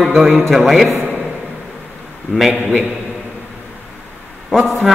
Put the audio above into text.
Going to leave next week? What time?